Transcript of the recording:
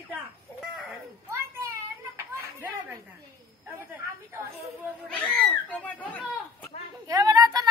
এবারে তো।